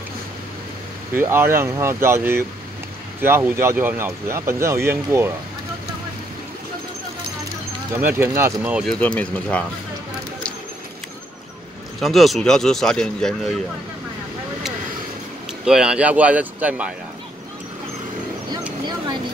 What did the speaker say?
其实阿亮他的炸鸡加胡椒就很好吃，它本身有腌过了。有没有甜辣什么？我觉得都没什么差。像这个薯条只是撒点盐而已啊。对啊，加过来再买啦。你要买你。